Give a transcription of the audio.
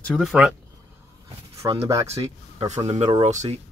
To the front, from the back seat, or from the middle row seat.